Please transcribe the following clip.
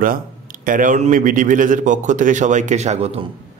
Around me BD ভিলেজের পক্ষ থেকে সবাইকে স্বাগতম।